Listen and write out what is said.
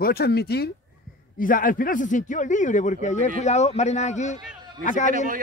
Poder transmitir y al final se sintió libre porque ayer, cuidado, Marinaki, acá viene.